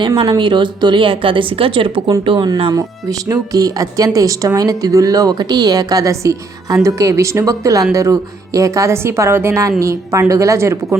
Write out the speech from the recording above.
మనం ఈరోజు తొలి ఏకాదశిగా జరుపుకుంటూ ఉన్నాము. విష్ణువుకి అత్యంత ఇష్టమైన తిథుల్లో ఒకటి ఏకాదశి. అందుకే విష్ణు భక్తులందరూ ఏకాదశి పర్వదినాన్ని పండుగలా జరుపుకుంటారు.